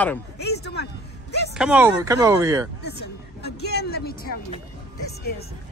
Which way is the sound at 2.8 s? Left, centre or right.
Left.